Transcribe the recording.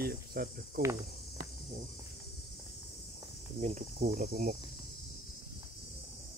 ប្រាសាទព្រះគោមានរូបគោនៅពីមុខ។